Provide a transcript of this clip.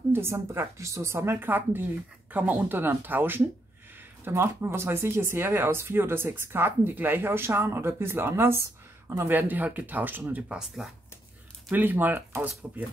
Das sind praktisch so Sammelkarten, die kann man untereinander tauschen. Da macht man, was weiß ich, eine Serie aus 4 oder 6 Karten, die gleich ausschauen oder ein bisschen anders. Und dann werden die halt getauscht unter die Bastler. Will ich mal ausprobieren.